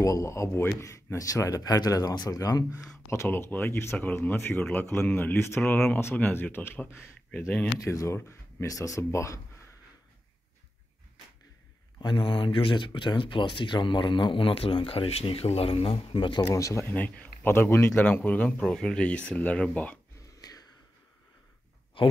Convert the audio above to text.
Devorlar обои, yana chiroyli pardalardan osilgan, потолок lar gipsokartondan figuralar qilingan, lyustralar ham osilgan, aziz yurtdoshlar. Bu yerda yana televizor место si bor. Aynalarni ko'rsatib o'tamiz, plastik ramlaridan o'rnatilgan, коричневый xillaridan, hurmatli obunachilar, aynan подоконник lar ham qo'yilgan, profil reyestrlari bor.